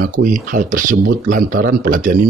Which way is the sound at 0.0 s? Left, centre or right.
Right.